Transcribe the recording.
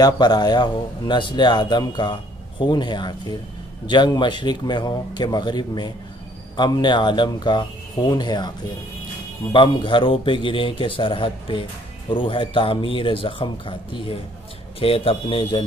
या पराया हो, नस्ल आदम का खून है आखिर। जंग मशरिक में हो कि मगरिब में, अमन आलम का खून है आखिर। बम घरों पे गिरे के सरहद पे, रूह तामीर ज़ख़म खाती है। खेत अपने जले।